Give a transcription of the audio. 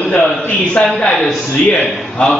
的第三代的实验，好。